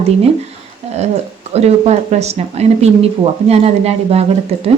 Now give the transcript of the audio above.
അതിന് ഒരു പ്രശ്നം, അങ്ങനെ പിന്നി പോവും. അപ്പം ഞാൻ അതിന്റെ അടിഭാഗം എടുത്തിട്ട്.